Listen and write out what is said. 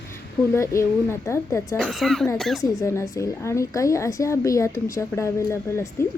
फुलं येऊन आता त्याचा संपण्याचा सीझन असेल आणि काही अशा बिया तुमच्याकडे अवेलेबल असतील.